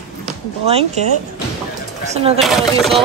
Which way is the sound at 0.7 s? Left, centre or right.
Centre.